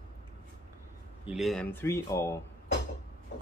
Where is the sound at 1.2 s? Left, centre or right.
Centre.